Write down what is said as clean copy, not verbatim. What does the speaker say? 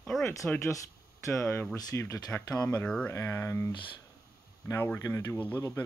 Alright, so I just received a Tactometer, and now we're going to do a little bit